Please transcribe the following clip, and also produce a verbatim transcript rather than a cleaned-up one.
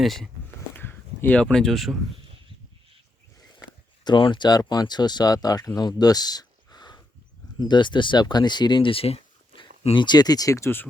છે એ આપણે જોશું. ત્રણ, ચાર, પાંચ, છ, સાત, આઠ, નવ, દસ, દસ દસ ચાપખાની સિરિંજ છે. નીચેથી છેક જોશું.